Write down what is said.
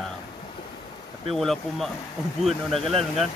Tapi walaupun mak ubeut ngon kalon kan.